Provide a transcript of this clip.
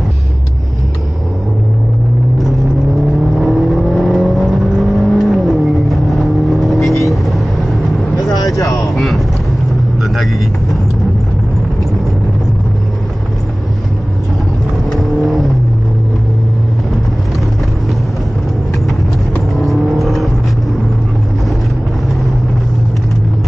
机器，那是爱食哦。嗯，轮胎机器。